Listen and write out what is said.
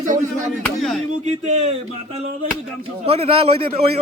মুখিতে মাথা লওয়া যাইবে গামছা। ওই ডাল ওই।